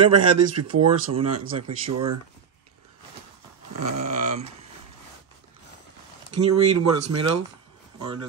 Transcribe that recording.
Never had these before, so we're not exactly sure. Can you read what it's made of? Or does